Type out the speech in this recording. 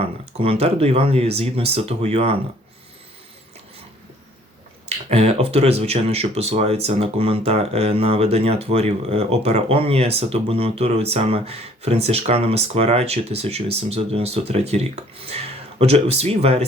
Коментар до Євангелія згідно святого Йоанна. Автори, звичайно, що посилаються на коментар на видання творів Опера Омнія Святого Бонавентури отцями францишканами Скварачі, 1893 рік. Отже, у свій версії.